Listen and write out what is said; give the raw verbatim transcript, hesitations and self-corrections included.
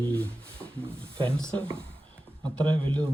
ഈ ഫെൻസ് അത്ര വലുതൊന്നും.